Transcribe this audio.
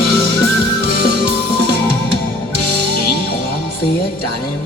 มีความเสียใจ